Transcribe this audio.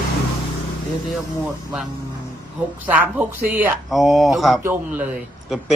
เดี๋ยวหมดวัง 63 64 อ่ะ อ๋อ ครับ จุ่มๆ เลย จะเป